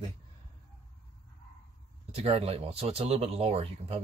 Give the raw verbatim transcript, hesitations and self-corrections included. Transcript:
It's a garden light mode, so it's a little bit lower. You can probably